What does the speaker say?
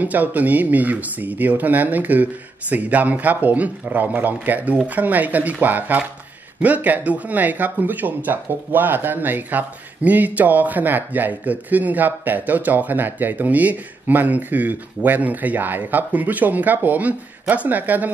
เจ้าตัวนี้มีอยู่สีเดียวเท่านั้นนั่นคือสีดำครับผมเรามาลองแกะดูข้างในกันดีกว่าครับเมื่อแกะดูข้างในครับคุณผู้ชมจะพบว่าด้านในครับมีจอขนาดใหญ่เกิดขึ้นครับแต่เจ้าจอขนาดใหญ่ตรงนี้มันคือแว่นขยายครับคุณผู้ชมครับผมลักษณะการทำ